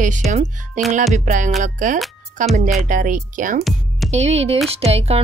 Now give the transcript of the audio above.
ശേഷം നിങ്ങളുടെ അഭിപ്രായങ്ങളൊക്കെ കമൻറ്റായിട്ട് അറിയിക്കാം. ഈ വീഡിയോ ഇഷ്ടമായി.